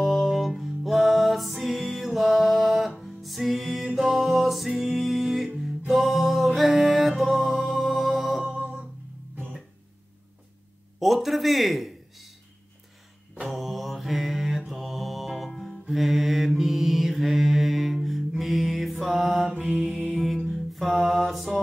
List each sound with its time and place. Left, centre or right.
0.0 s music: centre
11.0 s a sound: centre
13.5 s mantra: centre
14.6 s music: centre
15.9 s mantra: centre
20.4 s music: centre